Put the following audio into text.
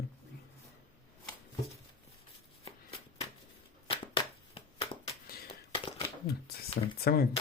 Це ми.